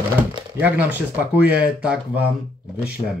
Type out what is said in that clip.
Kochani, jak nam się spakuje, tak Wam wyślemy.